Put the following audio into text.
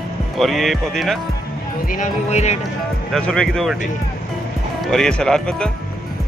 और ये पुदीना? पुदीना भी वही रेट है, 10 रुपये की 2 बट्टी। और ये सलाद पत्ता?